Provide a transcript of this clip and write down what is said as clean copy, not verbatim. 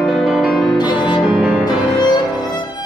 (no speech)